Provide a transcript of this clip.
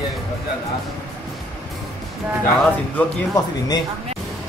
දාලා සින්දුවක් කියන් පස්සේ ඉතින් නේ.